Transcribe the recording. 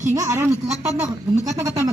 Aro nikatna gita.